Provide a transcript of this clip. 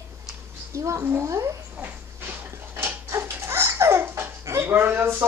You want more? You are the.